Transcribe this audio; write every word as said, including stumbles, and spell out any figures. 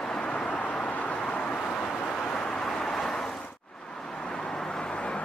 (no speech)